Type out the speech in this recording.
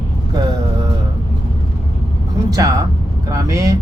그 홍차, 그다음에.